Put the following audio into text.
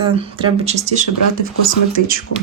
Треба частіше брати в косметичку.